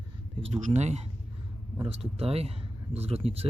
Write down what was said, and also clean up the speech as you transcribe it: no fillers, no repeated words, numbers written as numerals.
tej wzdłużnej oraz tutaj do zwrotnicy.